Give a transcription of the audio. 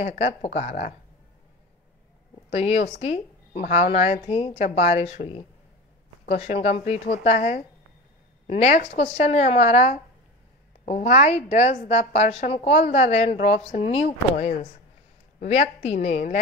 कहकर पुकारा। तो ये उसकी भावनाएं थी जब बारिश हुई। क्वेश्चन कंप्लीट होता है। नेक्स्ट क्वेश्चन है हमारा, why does the person call the rain drops new coins? व्यक्ति ने,